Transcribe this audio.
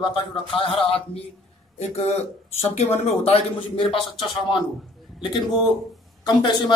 का जो रखा है, हर आदमी एक सबके मन में होता है कि मुझे मेरे पास अच्छा सामान हो, लेकिन वो कम पैसे में।